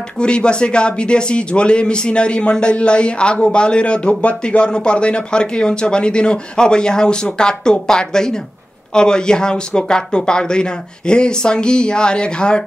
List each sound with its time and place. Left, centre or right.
0.2 s speech: centre